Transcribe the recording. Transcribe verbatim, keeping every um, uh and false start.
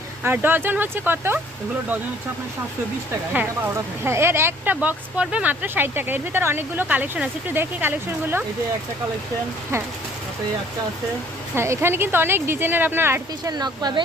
আর dozen হচ্ছে কত? এগুলো ডজন হচ্ছে আপনার সাতশো বিশ টাকা। হ্যাঁ। এখানে বারোটা থাকে। হ্যাঁ, এর একটা বক্স পড়বে মাত্র ষাট টাকা। এর ভিতরে অনেকগুলো কালেকশন আছে, একটু দেখি কালেকশনগুলো। এই যে একটা কালেকশন। হ্যাঁ। তারপরে এই একটা আছে। হ্যাঁ, এখানে কিন্তু অনেক ডিজাইনের আপনার আর্টিফিশিয়াল নখ পাবেন।